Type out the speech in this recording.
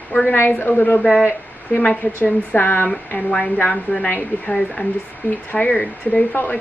Organize a little bit, clean my kitchen some, and wind down for the night because I'm just beat tired. Today felt like